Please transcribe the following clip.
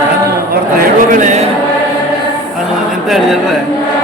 ನಾನು ಅವ್ರ ಹತ್ರ ಹೇಳುವಾಗಲೇ ನಾನು ಎಂತ ಹೇಳಿದೆ ಅಂದರೆ.